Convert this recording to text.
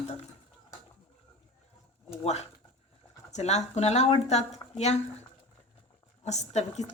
वा, चला, कुणाला आवडतात या मस्तपैकी.